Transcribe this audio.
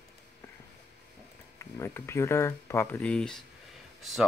My computer, properties. So.